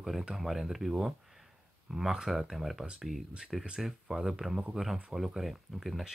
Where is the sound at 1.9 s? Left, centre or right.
Centre.